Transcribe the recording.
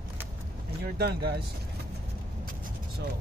And you're done, guys. So.